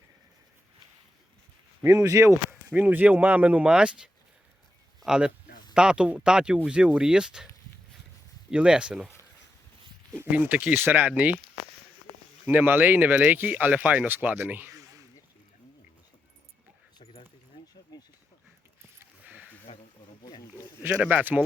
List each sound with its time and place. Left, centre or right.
1.8 s speech: right
2.7 s speech: right
8.4 s speech: centre
10.2 s speech: right
12.5 s speech: right
14.7 s a sound: right
19.2 s a sound: right
21.1 s speech: right